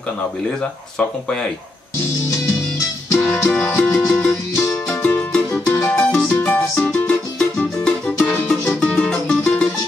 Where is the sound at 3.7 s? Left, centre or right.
Left.